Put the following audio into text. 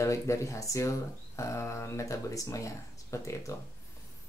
Dari hasil metabolismenya seperti itu.